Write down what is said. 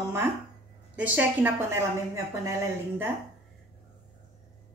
Deixei aqui na panela mesmo, minha panela é linda.